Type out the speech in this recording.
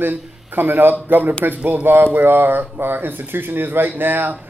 Coming up Governor Prince Boulevard, where our institution is right now.